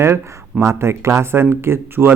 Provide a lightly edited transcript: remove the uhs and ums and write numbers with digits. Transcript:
মাথায় ক্লাসেনকে 44।